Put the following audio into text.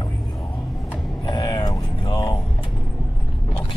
There we go. There we go. Okay.